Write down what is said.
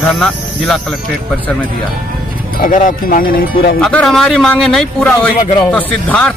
धरना जिला कलेक्ट्रेट परिसर में दिया। अगर आपकी मांगे नहीं पूरा हुई, अगर हमारी मांगे नहीं पूरा हुई तो सिद्धार्थ।